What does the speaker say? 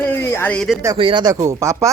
আর এদের দেখো, এরা দেখো পাপা।